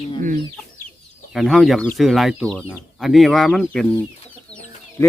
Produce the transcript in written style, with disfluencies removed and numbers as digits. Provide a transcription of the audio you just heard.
อืม คันเฮาอยากซื้อหลายตัวนะอันนี้ว่ามันเป็น